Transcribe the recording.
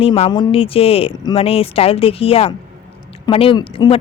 মামুনি যে মানে স্টাইল দেখিয়া মানে।